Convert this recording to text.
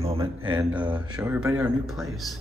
Moment and show everybody our new place.